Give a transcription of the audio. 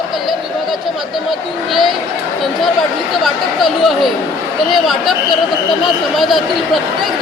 कल्याण विभागाच्या माध्यमातून जे संसार बाटलीचं वाटप चालू आहे, तर हे वाटप करत असताना समाजातील प्रत्येक